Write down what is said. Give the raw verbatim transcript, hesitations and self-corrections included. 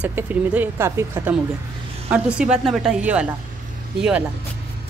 सकते। फिर में तो ये काफ़ी ख़त्म हो गया। और दूसरी बात ना बेटा, ये वाला ये वाला।